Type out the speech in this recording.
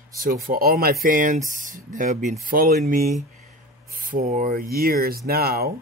So for all my fans that have been following me for years now,